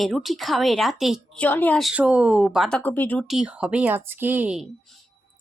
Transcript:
রুটি খাবে রাতে চলে আসো, বাঁধাকপি রুটি হবে আজকে।